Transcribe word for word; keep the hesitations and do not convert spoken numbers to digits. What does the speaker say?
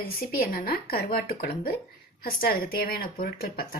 Recipe என்னென்னா கருவாட்டு குழம்பு. ஃபஸ்ட்டு அதுக்கு தேவையான பொருட்கள் பார்த்தா.